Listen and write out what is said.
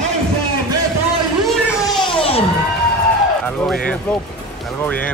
Alpha Meta Junior. Algo bien, algo bien.